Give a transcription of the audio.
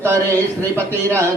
તરે શ્રીપતિ.